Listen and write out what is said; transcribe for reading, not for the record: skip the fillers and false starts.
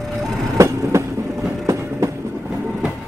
(no speech)